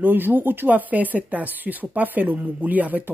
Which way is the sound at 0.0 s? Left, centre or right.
Right.